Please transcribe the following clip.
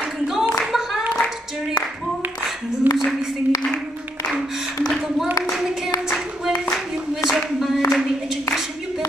You can go from the high to dirty poor and lose everything you knew. But the one thing they can't take away from you is your mind and the education you bear.